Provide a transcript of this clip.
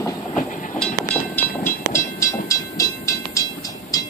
(no speech)